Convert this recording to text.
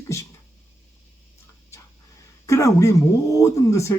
것입니다. 자, 그러나 우리 모든 것을